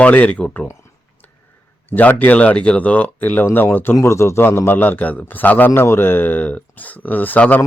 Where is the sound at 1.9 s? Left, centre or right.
Left.